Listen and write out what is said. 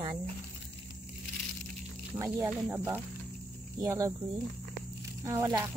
May yellow na ba? Yellow green. Ah, wala.